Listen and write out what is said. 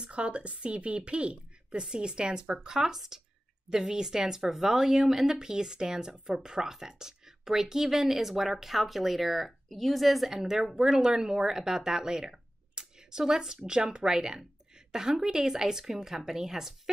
Called CVP. The C stands for cost, the V stands for volume, and the P stands for profit. Break even is what our calculator uses, and we're going to learn more about that later. So let's jump right in. The Hungry Days Ice Cream Company has